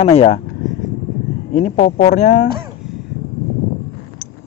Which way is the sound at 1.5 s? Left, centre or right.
Left.